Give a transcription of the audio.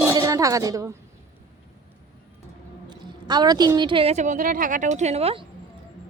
মিনিটের জন্য ঢাকা দিয়ে দেবো। আবারও 3 মিনিট হয়ে গেছে বন্ধুরা, ঢাকাটা উঠিয়ে নেবো।